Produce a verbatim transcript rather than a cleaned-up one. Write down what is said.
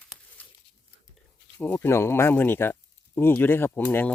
โอ้พี่น้องมามือนี้ก็มีอยู่ได้ครับผมแหนง